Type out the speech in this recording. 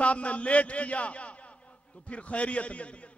साहब ने लेट किया तो फिर खैरियत नहीं।